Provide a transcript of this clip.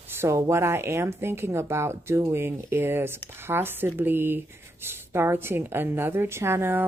So what I am thinking about doing is possibly starting another channel.